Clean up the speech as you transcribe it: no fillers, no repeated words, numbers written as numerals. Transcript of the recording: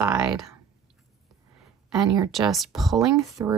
Side, and you're just pulling through.